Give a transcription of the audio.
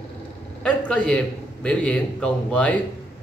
Ít có dịp biểu diễn cùng với.